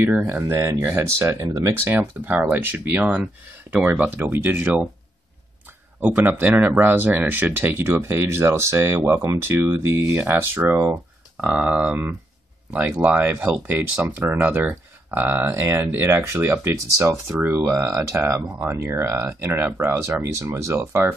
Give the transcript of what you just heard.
And then your headset into the MixAmp. The power light should be on. Don't worry about the Dolby Digital. Open up the internet browser and it should take you to a page that'll say, welcome to the Astro like live help page, something or another. And it actually updates itself through a tab on your internet browser. I'm using Mozilla Firefox.